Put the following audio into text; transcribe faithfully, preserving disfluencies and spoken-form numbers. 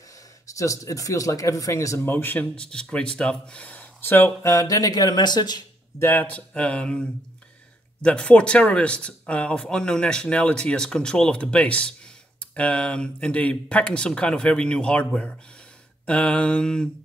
It's just, it feels like everything is in motion. It's just great stuff. So uh, then they get a message that um, that four terrorists uh, of unknown nationality has control of the base, um, and they packing some kind of very new hardware. Um,